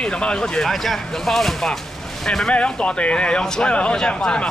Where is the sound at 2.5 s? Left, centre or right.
Left.